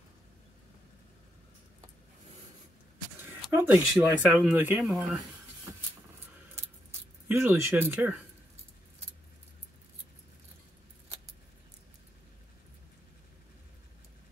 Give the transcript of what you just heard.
I don't think she likes having the camera on her. Usually she doesn't care.